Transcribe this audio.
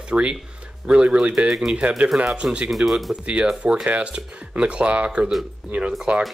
3. Really, really big, and you have different options. You can do it with the forecast and the clock, or the clock.